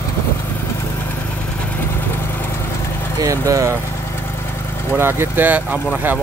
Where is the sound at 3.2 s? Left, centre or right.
Right.